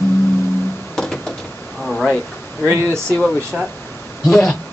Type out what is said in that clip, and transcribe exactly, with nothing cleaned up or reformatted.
All right, you ready to see what we shot? Yeah.